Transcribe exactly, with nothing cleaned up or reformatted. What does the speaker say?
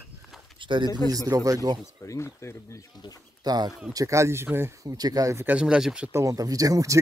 Cztery dni zdrowego. Sparingi tutaj robiliśmy też. Tak, uciekaliśmy, uciekali, w każdym razie przed tobą tam widziałem.